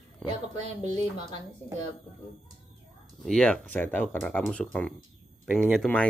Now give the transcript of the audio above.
Ya kepengen beli, makannya sih nggak begitu. Iya, saya tahu karena kamu suka pengennya tuh main.